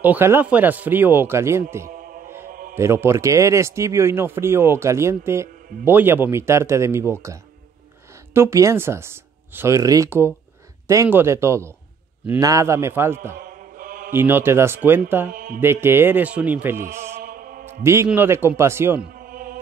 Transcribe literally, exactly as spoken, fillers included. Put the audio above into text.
Ojalá fueras frío o caliente, pero porque eres tibio y no frío o caliente, voy a vomitarte de mi boca. Tú piensas, soy rico, tengo de todo, nada me falta, y no te das cuenta de que eres un infeliz, digno de compasión.